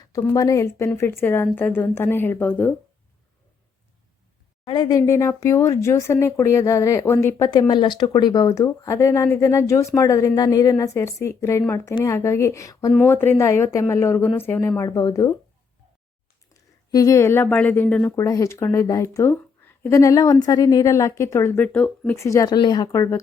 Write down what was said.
ತುಂಬಾ health benefits ಇರೋಂಥದ್ದು ಅಂತಲೇ ಹೇಳ್ಬೋದು. ಬಾಳೆದಿಂಡಿನ ಪ್ಯೂರ್ ಜ್ಯೂಸನ್ನೇ ಕುಡಿಯೋದಾದರೆ ಒಂದು 20 ml ಅಷ್ಟು ಕುಡಿಬಹುದು. ಆದರೆ ನಾನು ಇದನ್ನು ಜ್ಯೂಸ್ ಮಾಡೋದ್ರಿಂದ ನೀರನ್ನು ಸೇರಿಸಿ ಗ್ರೈಂಡ್ ಮಾಡ್ತೀನಿ. ಹಾಗಾಗಿ ಒಂದು 30ರಿಂದ 50 mlವರೆಗೂ ಸೇವನೆ ಮಾಡ್ಬೋದು. ಹೀಗೆ ಎಲ್ಲ ಬಾಳೆದಿಂಡನ್ನು ಕೂಡ ಹೆಚ್ಕೊಂಡಿದ್ದಾಯಿತು. ಇದನ್ನೆಲ್ಲ ಒಂದು ಸಾರಿ ನೀರಲ್ಲಿ ಹಾಕಿ ತೊಳೆದ್ಬಿಟ್ಟು ಮಿಕ್ಸಿ ಜಾರಲ್ಲಿ ಹಾಕ್ಕೊಳ್ಬೇಕು.